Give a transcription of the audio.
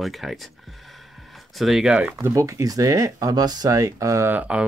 Locate. So there you go. The book is there. I must say, I